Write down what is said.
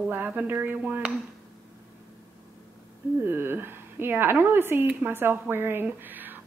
Lavendery one. Ooh. Yeah, I don't really see myself wearing